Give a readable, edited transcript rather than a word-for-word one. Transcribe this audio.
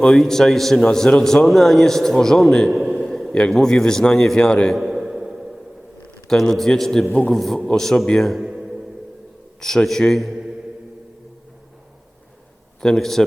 Ojca i Syna, zrodzony, a nie stworzony, jak mówi wyznanie wiary. Ten odwieczny Bóg w osobie trzeciej, ten chce